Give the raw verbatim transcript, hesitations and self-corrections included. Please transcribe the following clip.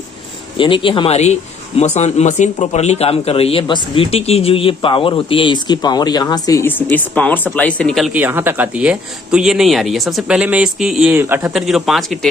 यानी कि हमारी मशीन प्रॉपरली काम कर रही है। बस बीटी की जो ये पावर होती है, इसकी पावर यहाँ से इस इस पावर सप्लाई से निकल के यहाँ तक आती है, तो ये नहीं आ रही है। सबसे पहले मैं इसकी ये अठहत्तर जीरो पाँच की।